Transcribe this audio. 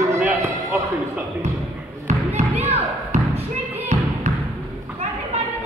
Out, off and start finishing. Nabil, tripping. Grab him by the